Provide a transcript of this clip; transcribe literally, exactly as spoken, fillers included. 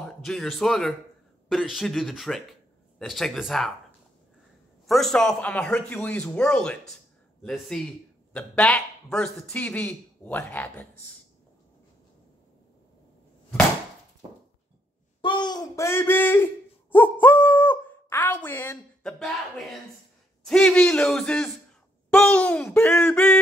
Junior Slugger, but it should do the trick. Let's check this out. First off, I'm a Hercules whirl it. Let's see the bat versus the T V, what happens? Boom, baby! Woo-hoo! I win, the bat wins, T V loses. Boom, baby!